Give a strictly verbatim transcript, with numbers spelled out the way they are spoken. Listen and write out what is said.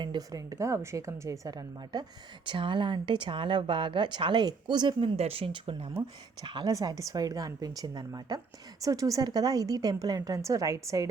డిఫరెంట్గా అభిషేకం చేశారనమాట. చాలా అంటే చాలా బాగా, చాలా ఎక్కువసేపు మేము దర్శించుకున్నాము. చాలా సాటిస్ఫైడ్గా అనిపించింది అనమాట. సో చూసారు కదా, ఇది temple entrance. Right side.